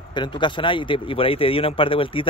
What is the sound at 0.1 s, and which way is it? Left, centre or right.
Speech, left.